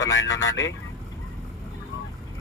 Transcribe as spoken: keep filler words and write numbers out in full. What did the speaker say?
లైన్లో ఉండండి.